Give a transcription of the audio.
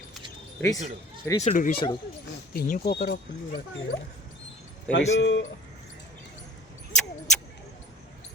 રીસડું રીસડું. તે હિંકો કરો, ખુલ્લું રાખીએ. રીસ.